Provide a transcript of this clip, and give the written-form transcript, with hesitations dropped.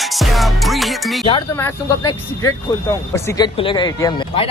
यार तो मैं तुमको अपना एक सीक्रेट खोलता हूँ और सीक्रेट खुलेगा ATM में। भाई।